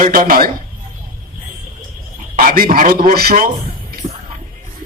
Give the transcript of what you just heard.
এটা নয়, আদি ভারতবর্ষ।